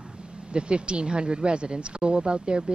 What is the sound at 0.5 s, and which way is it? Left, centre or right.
Speech, right.